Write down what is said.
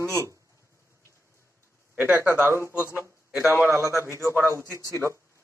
এটা একটা দারুণ প্রশ্ন, এটা আমার আলাদা ভিডিও করা উচিত ছিল।